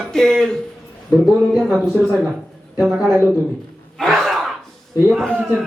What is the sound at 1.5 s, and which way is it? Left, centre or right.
Speech, centre.